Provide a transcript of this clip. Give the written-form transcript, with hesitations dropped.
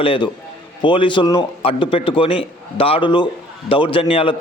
లేదు. పోలీసులను అడ్డుపెట్టుకొని దాడులు, దౌర్జన్యాలతో.